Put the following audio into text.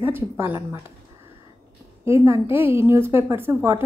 చింపాలన్నమాట. ఏంటంటే ఈ news papers water.